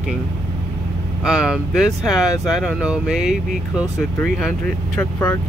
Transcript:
This has, I don't know, maybe close to 300 truck parking.